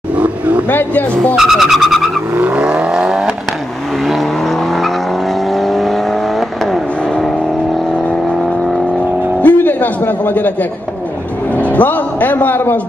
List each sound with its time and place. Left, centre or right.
0.1 s vehicle: right
0.7 s speech: left
1.3 s speech: centre
2.3 s vehicle: right
2.6 s vehicle: right
4.0 s vehicle: centre
9.4 s music: left
11.5 s a man's voice: left